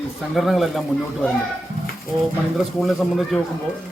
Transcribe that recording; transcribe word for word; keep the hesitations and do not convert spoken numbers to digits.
സംഘടനകളെല്ലാം മുന്നോട്ട് വരേണ്ടത്. അപ്പോൾ മണീന്ദ്ര സ്കൂളിനെ സംബന്ധിച്ച് നോക്കുമ്പോൾ.